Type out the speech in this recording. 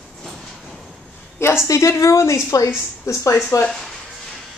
Yes, they did ruin this place, but.